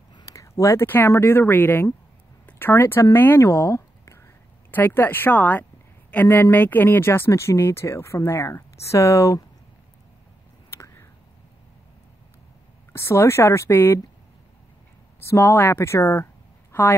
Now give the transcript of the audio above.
Let the camera do the reading, turn it to manual, take that shot, and then make any adjustments you need to from there. So slow shutter speed, small aperture, high